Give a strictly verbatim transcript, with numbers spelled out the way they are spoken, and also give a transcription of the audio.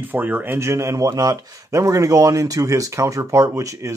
For your engine and whatnot. Then we're going to go on into his counterpart, which is